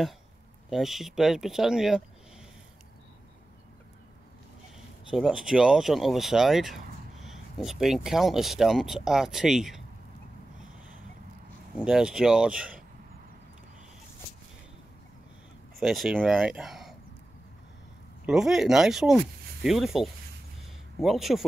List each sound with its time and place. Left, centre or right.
0.7 s speech: centre
5.1 s speech: centre
11.8 s speech: centre
15.8 s speech: centre
18.2 s speech: centre